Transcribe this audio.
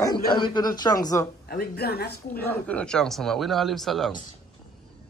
I we gonna chunk so. I we gone to school. We gonna chunk so, man. We not live so long.